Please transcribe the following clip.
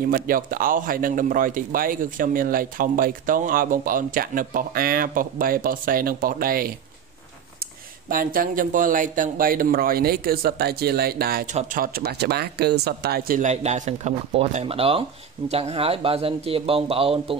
មិត្តយកទៅអស់ហើយនឹងតម្រុយទី3គឺខ្ញុំមានលេខធំ3ខ្ទង់ឲ្យបងប្អូនចាក់នៅប៉ុស្តិ៍ A ប៉ុស្តិ៍ B ប៉ុស្តិ៍ C និងប៉ុស្តិ៍ D។ បាទអញ្ចឹងចំពោះលេខទាំង3តម្រុយនេះគឺសុទ្ធតែជាលេខដែលឆតឆតច្បាស់ច្បាស់គឺសុទ្ធតែជាលេខដែលសង្ឃឹមខ្ពស់តែម្ដង។ អញ្ចឹងហើយបើសិនជាបងប្អូនពុក